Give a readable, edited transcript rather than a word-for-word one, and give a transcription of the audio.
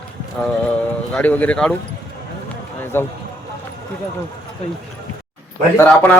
गाडी वगैरे काढू आणि जाऊ. तर आपण.